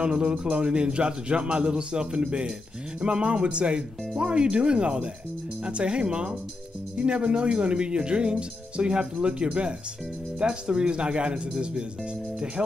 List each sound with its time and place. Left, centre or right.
0.0 s speech: right